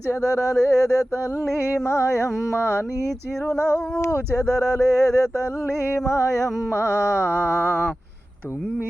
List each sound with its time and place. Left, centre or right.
0.1 s speech: left
1.8 s mantra: left
4.0 s speech: left
6.7 s mantra: left